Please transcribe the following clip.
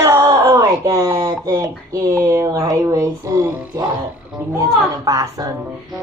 Oh my god， Thank you，我还以为是假的，明天才能发生。